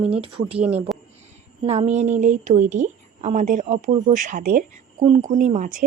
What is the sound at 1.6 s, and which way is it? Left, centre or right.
A woman's voice, right.